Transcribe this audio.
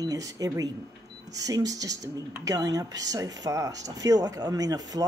It seems just to be going up so fast. I feel like I'm in a